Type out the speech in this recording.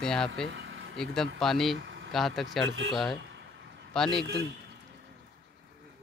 यहाँ पे एकदम पानी कहाँ तक चढ़ चुका है, पानी एकदम।